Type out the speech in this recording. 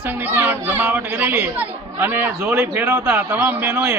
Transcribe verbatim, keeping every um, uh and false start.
પ્રસંગની પણ જમાવટ કરેલી અને ઝોળી ફેરવતા તમામ બહેનોએ.